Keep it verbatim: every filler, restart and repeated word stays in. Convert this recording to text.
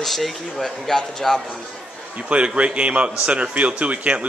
Shaky, but we got the job done. You played a great game out in center field, too. We can't lose.